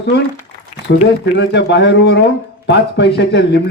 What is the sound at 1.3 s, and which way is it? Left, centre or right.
Speech, left.